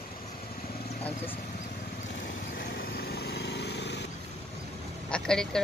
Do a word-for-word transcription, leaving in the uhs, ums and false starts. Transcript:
అంతే సార్. అక్కడిక్కడ.